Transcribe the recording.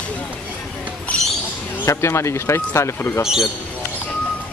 Ich hab dir mal die Geschlechtsteile fotografiert.